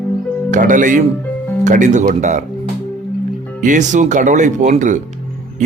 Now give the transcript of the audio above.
கடலையும் கடிந்து கொண்டார். இயேசுவும் கடவுளை போன்று.